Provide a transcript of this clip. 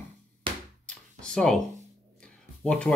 So, what do